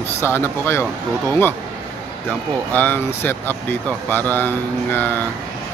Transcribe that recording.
Saan na po kayo tutungo. Yan po ang setup dito. Parang